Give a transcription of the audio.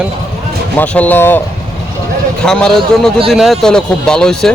মাশাআল্লাহ, খামারের জন্য যদি নেয় তাহলে খুব ভালো হয়েছে।